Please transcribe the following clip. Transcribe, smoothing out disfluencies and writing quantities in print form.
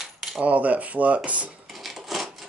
All that flux.